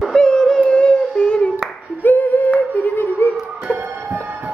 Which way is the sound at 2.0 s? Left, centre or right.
Left.